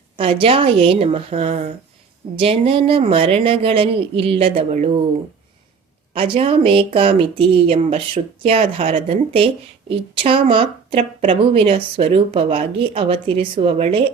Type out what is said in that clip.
ಅಜಾಯೈ ನಮಃ. ಜನನ ಮರಣಗಳಲ್ಲಿ ಇಲ್ಲದವಳು. ಅಜಾಮೇಕಾಮಿತಿ ಎಂಬ ಶ್ರುತ್ಯಾಧಾರದಂತೆ ಇಚ್ಛಾ ಮಾತ್ರ ಪ್ರಭುವಿನ ಸ್ವರೂಪವಾಗಿ ಅವತರಿಸುವವಳೇ.